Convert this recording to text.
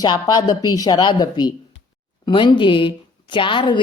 शापादपी शरादपी. म्हणजे चार.